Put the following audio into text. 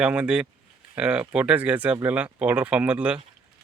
त्यामध्ये पोटॅश घ्यायचं आहे आपल्याला पावडर फॉर्ममधलं.